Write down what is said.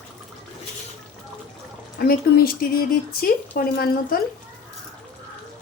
আমি একটু মিষ্টি দিয়ে দিচ্ছি পরিমাণ মতন।